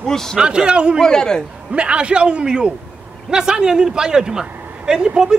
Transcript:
Anhwɛ yɛ ahom yi o. Me anhwɛ ahom yi o. Na saa ne nipa yɛ adwuma. Nipa obi.